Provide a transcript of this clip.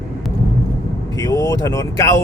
ผิวถนนเก่า